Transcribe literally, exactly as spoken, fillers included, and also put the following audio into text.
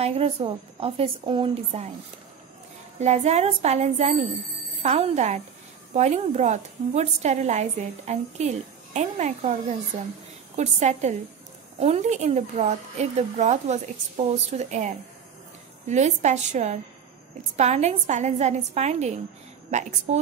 Microscope of his own design. Lazzaro Spallanzani found that boiling broth would sterilize it and kill any microorganism could settle only in the broth if the broth was exposed to the air. Louis Pasteur, expanding Spallanzani's finding by exposing